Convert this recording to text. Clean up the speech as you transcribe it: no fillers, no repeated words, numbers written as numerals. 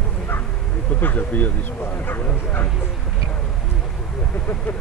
Dopo c'è il figlio di Spagna.